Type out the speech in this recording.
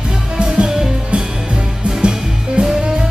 (no speech)